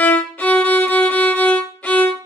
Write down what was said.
(no speech)